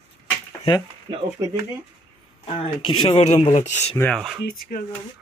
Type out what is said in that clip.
Ya? Mına off ketedi. Gipsokarton boladı deysiz, mınaǵı.